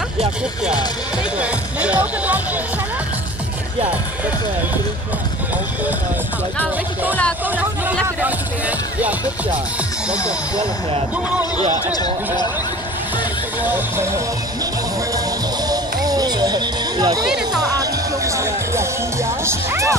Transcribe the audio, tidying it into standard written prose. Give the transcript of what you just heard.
Ja, klopt ja. Zeker. Ben je ook een drankje gezellig? Ja, dat wel. Ik drink alcohol, maar Nou, weet je, cola is nog lekkerder ongeveer. Ja, klopt ja. Dat is wel gezellig, ja. Ja, echt wel. Ja. Hoe doe je dit al, Adi, vloggen? Ja, 4 jaar.